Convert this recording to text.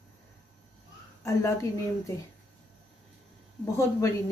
अल्लाह की नेमतें, बहुत बड़ी।